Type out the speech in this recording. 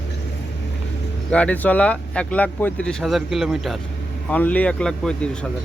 গাড়ি চলা 1,35,000 kilometre, only 1,35,000।